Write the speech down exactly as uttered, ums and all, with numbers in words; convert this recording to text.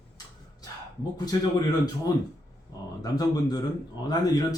자, 뭐 구체적으로 이런 좋은 어, 남성분들은 어, 나는 이런.